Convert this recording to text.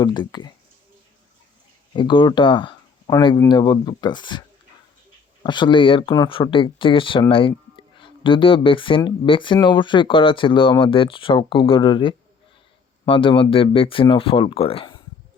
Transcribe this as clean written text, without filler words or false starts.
দিকে। এই গরুটা অনেকদিন যাবৎ ভুগতেছে। আসলে এর কোনো সঠিক চিকিৎসা নাই, যদিও ভ্যাকসিন অবশ্যই করা ছিল আমাদের সকল গরুরই, মাঝে মধ্যে ভ্যাকসিনও ফল করে।